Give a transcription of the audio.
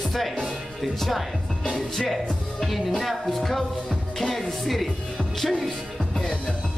Saints, the Giants, the Jets, Indianapolis Colts, Kansas City Chiefs, and the